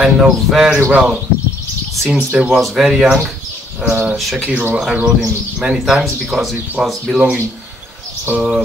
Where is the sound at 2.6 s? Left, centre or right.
Centre.